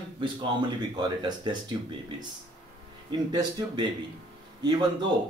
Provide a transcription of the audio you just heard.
Which commonly we call it as test tube babies. In test tube baby, even though